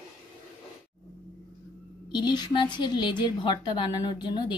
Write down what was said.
ইলিশ মাছের লেজের ভর্তা বানানোর জন্য।